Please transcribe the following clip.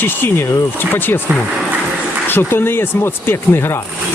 Чештині, по-чесному, що то не є моц пекний гра.